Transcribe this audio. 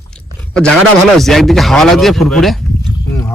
জায়গাটা ভালো হয়েছে, একদিকে হাওয়া লাগছে ফুরফুরে।